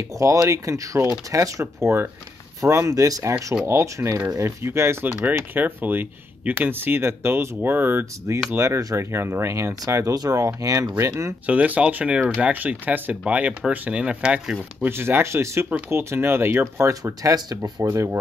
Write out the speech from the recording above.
A quality control test report from this actual alternator. If you guys look very carefully, you can see that those words, these letters right here on the right hand side, those are all handwritten. So this alternator was actually tested by a person in a factory, which is actually super cool to know that your parts were tested before they were